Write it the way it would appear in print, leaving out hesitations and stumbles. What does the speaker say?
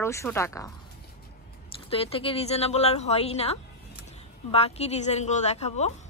1200 টাকা। তো এর থেকে রিজনেবল আর হয়ই না। বাকি ডিজাইনগুলো দেখাবো।